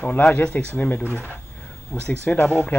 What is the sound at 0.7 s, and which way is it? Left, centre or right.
Speech, left.